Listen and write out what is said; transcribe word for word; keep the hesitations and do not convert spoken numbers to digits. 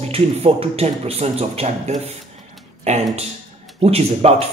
Between four to ten percent of childbirth, and which is about.